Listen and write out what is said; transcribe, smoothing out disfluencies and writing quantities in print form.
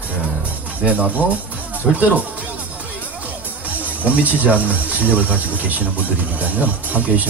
내놔도 절대로 못 미치지 않는 실력을 가지고 계시는 분들이니까요. 함께 해주시면.